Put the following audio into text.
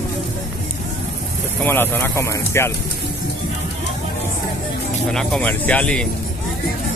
Es como la zona comercial. Zona comercial y